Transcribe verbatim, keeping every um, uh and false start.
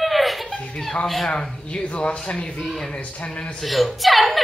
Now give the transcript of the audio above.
Phoebe, calm down. You, the last time you've eaten is ten minutes ago. Ten.